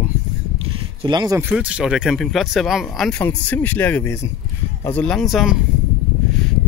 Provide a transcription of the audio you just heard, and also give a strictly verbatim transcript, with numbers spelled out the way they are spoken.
So langsam füllt sich auch der Campingplatz. Der war am Anfang ziemlich leer gewesen. Also langsam.